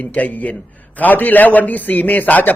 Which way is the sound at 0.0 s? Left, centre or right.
Left.